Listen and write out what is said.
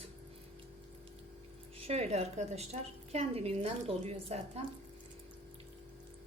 Şöyle arkadaşlar, kendiliğinden doluyor zaten.